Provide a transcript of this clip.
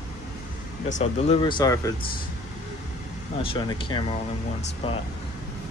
Guess I'll deliver. Sorry if it's not showing the camera all in one spot.